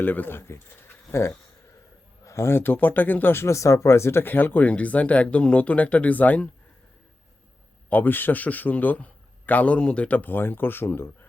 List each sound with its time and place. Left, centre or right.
0.0 s a man's voice: left
3.4 s speech: left
7.9 s a man's voice: left